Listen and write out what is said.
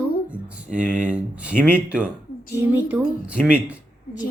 ঝিমিত। ঝিমিত। ঝিমিত।